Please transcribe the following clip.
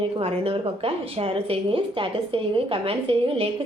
അറിയുന്നവർക്കൊക്കെ share ചെയ്യുകയും status ചെയ്യുകയും comment ചെയ്യുകയും ലൈക്ക്.